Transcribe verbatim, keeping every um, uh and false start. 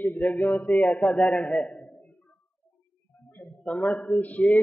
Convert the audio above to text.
द्रव्यों से असाधारण है। समस्त शेष।